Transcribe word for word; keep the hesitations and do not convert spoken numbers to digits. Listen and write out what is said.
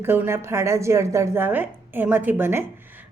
ઘઉંના ફાડા જે અડધા અડધા આવે એમાંથી બને.